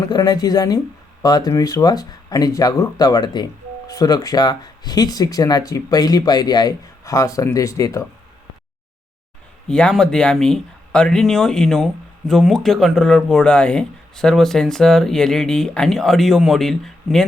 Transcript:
करण्याची जाणीव, आत्मविश्वास आणि जागरूकता वाढते. सुरक्षा हीच शिक्षणाची पहिली पायरी आहे हा संदेश देतं. यामध्ये आम्ही अर्डिनो युनो, जो मुख्य कंट्रोलर बोर्ड आहे, सर्व सेन्सर, LED आणि ऑडिओ मॉड्यूल.